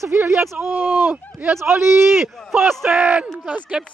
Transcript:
Zu viel jetzt, oh, jetzt Olli, Pfosten, das gibt's.